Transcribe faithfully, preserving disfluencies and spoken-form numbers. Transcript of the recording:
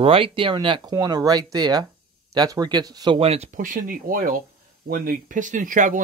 Right there in that corner right there, that's where it gets, so when it's pushing the oil, when the piston's traveling